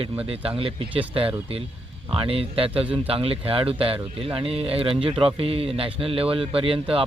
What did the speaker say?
मध्ये चांगले पिचेस तयार होतील आणि त्यात अजून चांगले खेळाडू तयार होतील आणि रणजी ट्रॉफी नॅशनल लेवलपर्यंत.